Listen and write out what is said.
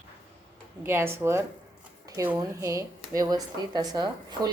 गॅसवर ठेवून हे व्यवस्थित असं फुल.